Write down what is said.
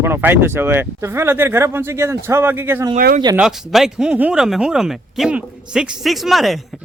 ઘણો ફાયદો છે. હવે તો ફેમિલી, અત્યારે ઘરે પહોંચી ગયા છે ને 6 વાગી ગયા છે ને હું આવ્યો કે નક્ષ ભાઈ હું રમે કેમ સિક્સ સિક્સ મારે.